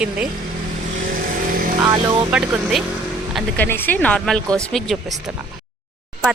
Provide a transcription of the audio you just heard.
ఆ లోపలికి ఉంది, అందుకనేసి నార్మల్ కోసి మీకు చూపిస్తున్నా.